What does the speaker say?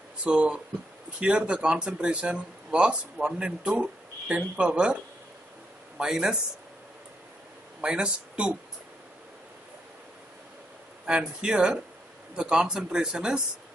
So here the concentration was 1 into 10 power minus 2, and here the concentration is